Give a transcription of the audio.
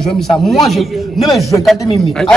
Joint min san, moi je ne bɛ joint qualité min min.